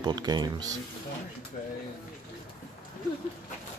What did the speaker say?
Board games.